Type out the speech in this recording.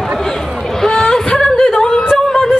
와, 사람들도 엄청.